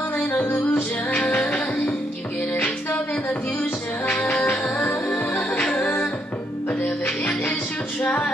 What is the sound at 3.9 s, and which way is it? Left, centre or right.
Music, left.